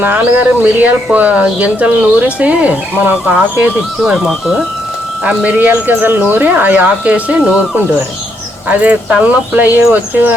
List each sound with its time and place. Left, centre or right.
0.6 s speech: right
4.0 s speech: centre
5.2 s speech: right
8.8 s speech: right